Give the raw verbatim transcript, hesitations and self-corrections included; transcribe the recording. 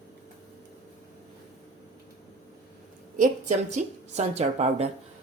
એક ચમચી સંચળ પાવડર.